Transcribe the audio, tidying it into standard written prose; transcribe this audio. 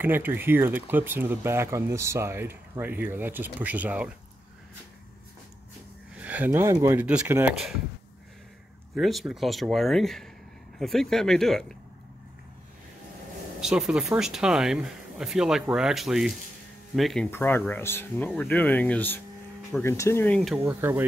Connector here that clips into the back on this side right here. That just pushes out. And now I'm going to disconnect their instrument cluster wiring. I think that may do it. So for the first time, I feel like we're actually making progress. And what we're doing is we're continuing to work our way